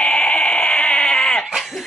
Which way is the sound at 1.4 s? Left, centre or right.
Centre.